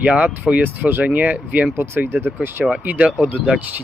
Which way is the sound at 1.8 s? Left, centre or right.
Right.